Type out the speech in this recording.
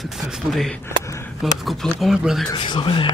Successful day. Now let's go pull up on my brother because he's over there.